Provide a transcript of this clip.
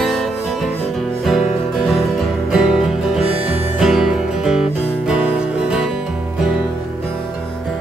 (no speech)